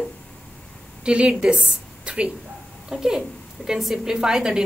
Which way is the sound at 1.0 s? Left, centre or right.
Centre.